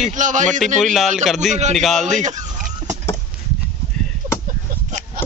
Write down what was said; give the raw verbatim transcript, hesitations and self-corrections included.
मट्टी पूरी लाल कर दी, निकाल दी।